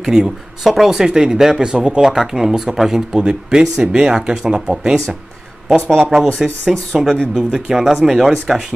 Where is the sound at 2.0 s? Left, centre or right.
Centre.